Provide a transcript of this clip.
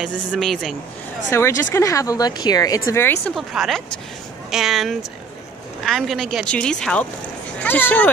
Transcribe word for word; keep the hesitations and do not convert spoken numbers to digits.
This is amazing. So we're just gonna have a look here. It's a very simple product, and I'm gonna get Judy's help to show